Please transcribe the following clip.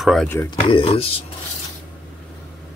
Project is.